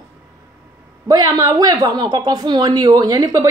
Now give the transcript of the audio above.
Bóyá máa waive àwọn nǹkan kan fún wọn ni o, ìyẹn ní pé.